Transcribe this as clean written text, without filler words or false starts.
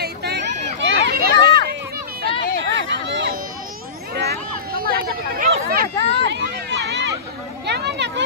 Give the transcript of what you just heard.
Jangan aku.